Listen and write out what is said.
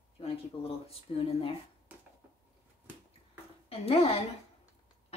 If you want to keep a little spoon in there. And then